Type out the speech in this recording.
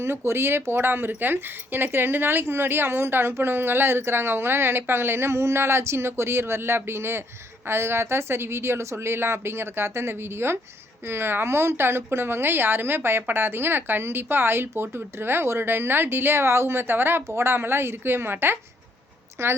இன்னும் கொரியரே போடாமல் இருக்கேன். எனக்கு 2 நாளைக்கு முன்னாடியே அமௌண்ட் அனுப்புனவங்கெல்லாம் இருக்கிறாங்க. அவங்களாம் நினைப்பாங்களே, என்ன 3 நாள் ஆச்சு இன்னும் கொரியர் வரல அப்படின்னு. அதுக்காகத்தான் சரி வீடியோவில் சொல்லிடலாம் அப்படிங்கிறதுக்காக தான் இந்த வீடியோ. அமௌண்ட் அனுப்புனவங்க யாருமே பயப்படாதீங்க, நான் கண்டிப்பாக ஆயில் போட்டு விட்டுருவேன். ஒரு 2 நாள் டிலே ஆகுமே தவிர போடாமலாம் இருக்கவே மாட்டேன். அது.